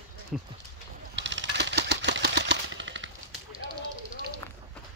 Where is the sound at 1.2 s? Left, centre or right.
Right.